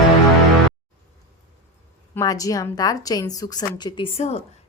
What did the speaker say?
माजी आमदार चैनसुख संचेतीसह.